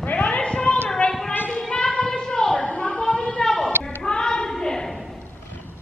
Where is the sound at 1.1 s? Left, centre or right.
Centre.